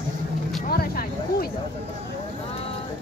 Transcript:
Bora, Jaime, cuida.